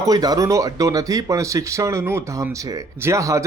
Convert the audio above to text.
કોઈ દારૂનો અડ્ડો નથી, પણ શિક્ષણનું ધામ છે, જ્યાં હાજર.